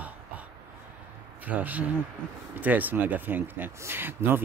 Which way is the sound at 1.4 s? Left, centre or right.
Right.